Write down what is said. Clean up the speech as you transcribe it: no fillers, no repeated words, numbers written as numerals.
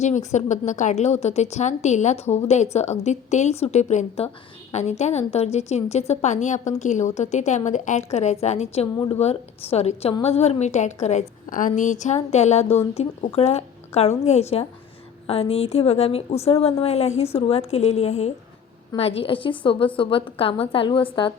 जे मिक्सरमधनं काढलं होतं ते छान तेलात होऊ द्यायचं, अगदी तेल सुटेपर्यंत. आणि त्यानंतर जे चिंचेचं पाणी आपण केलं होतं ते त्यामध्ये ॲड करायचं आणि चम्मचभर मीठ ॲड करायचं आणि छान त्याला 2-3 उकळ्या काढून घ्यायच्या. आणि इथे बघा मी उसळ बनवायलाही सुरुवात केलेली आहे. माझी अशीच सोबत सोबत कामं चालू असतात.